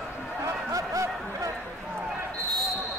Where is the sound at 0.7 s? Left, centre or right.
Right.